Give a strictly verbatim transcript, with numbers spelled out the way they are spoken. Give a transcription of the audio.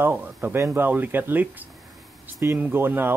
The vent valve leak leaks, steam going out.